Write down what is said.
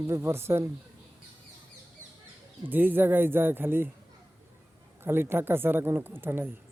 পারছেন, যে জায়গায় যায় খালি খালি টাকা ছাড়া কোনো কথা নাই।